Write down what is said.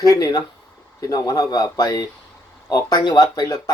คืนนี้เนาะ พี่น้องบ้านเฮาก็ไปออกต่างจังหวัดไปเลือกตั้ง